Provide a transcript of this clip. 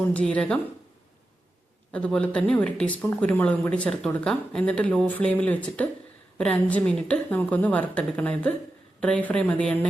ജീരകം, അതുപോലെ തന്നെ 1 ടീസ്പൂൺ കുരുമുളകും കൂടി ചേർത്ത് കൊടുക്കാം. എന്നിട്ട് ലോ ഫ്ലെയിമിൽ വെച്ചിട്ട് ഒരു 5 മിനിറ്റ് നമുക്കൊന്ന് വറുത്തെടുക്കണം. ഇത് ഡ്രൈ ഫ്രൈ മതി, എണ്ണ.